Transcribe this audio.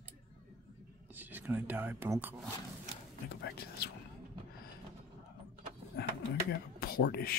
It's just gonna die. Blunk. Let me go back to this one. I got a Portish.